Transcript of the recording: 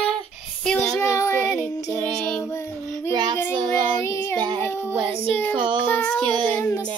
It was now and into when we were getting ready, and there was a cloud in the